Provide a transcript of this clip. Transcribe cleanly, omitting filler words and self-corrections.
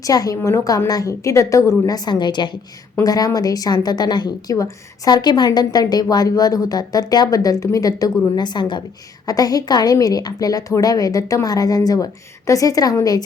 इच्छा आहे, मनोकामना आहे, ती दत्तगुरूंना सांगायची आहे. मग घरामध्ये शांतता नाही किंवा सारखे भांडण तंटे वादविवाद होतात, तर त्याबद्दल तुम्ही दत्तगुरूंना सांगावे. आता हे काळे मिरे आपल्याला थोडा वेळ दत्त महाराजांजवळ तसेच राहून द्यायचे.